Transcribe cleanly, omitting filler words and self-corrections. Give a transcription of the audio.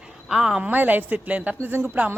ఆ అమ్మాయి life settle అయిన తర్వాత నిజంగా ఇప్పుడు ఆ అమ్మాయి.